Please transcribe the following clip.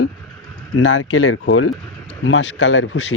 নারকেলের খোল, মাসকালের ভুসি।